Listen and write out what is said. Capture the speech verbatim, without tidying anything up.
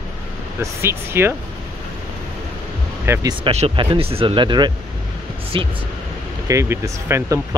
The seats here have this special pattern. This is a leatherette seat, okay, with this Phantom Plus.